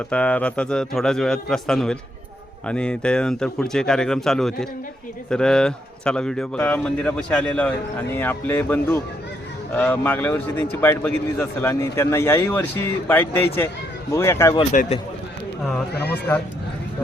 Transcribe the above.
आता रथाचं थोड्याच वेळात प्रस्थान होईल आणि त्याच्यानंतर पुढचे कार्यक्रम चालू होतील. तर चला, व्हिडिओ बघा. मंदिरापाशी आलेलो आहे आणि आपले बंधू मागल्या वर्षी त्यांची बाईट बघितलीच असेल आणि त्यांना ह्याही वर्षी बाईट द्यायची आहे. बघूया काय बोलताय ते. तर नमस्कार.